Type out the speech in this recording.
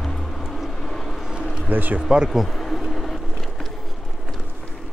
W lesie, w parku.